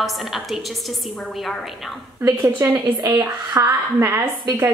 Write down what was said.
An update just to see where we are right now. The kitchen is a hot mess because